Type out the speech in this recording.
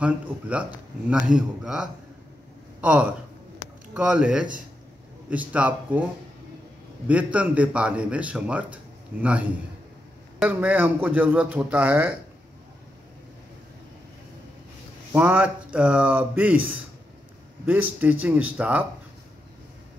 Fund उपलब्ध नहीं होगा और कॉलेज स्टाफ को वेतन दे पाने में समर्थ नहीं है। में हमको ज़रूरत होता है 20 टीचिंग स्टाफ।